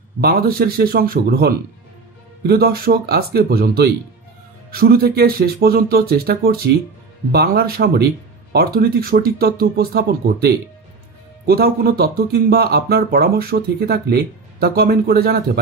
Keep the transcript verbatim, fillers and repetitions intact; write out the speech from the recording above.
বাংলাদেশের শেষ অংশগ্রহণ। প্রিয় দর্শক, আজকে পর্যন্তই। শুরু থেকে শেষ পর্যন্ত চেষ্টা করছি বাংলার সামরিক অর্থনৈতিক সঠিক তথ্য উপস্থাপন করতে। কোথাও কোনো তথ্য কিংবা আপনার পরামর্শ থেকে থাকলে তা কমেন্ট করে জানাতে পারেন।